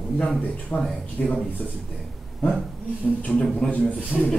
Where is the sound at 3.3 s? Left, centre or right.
Centre.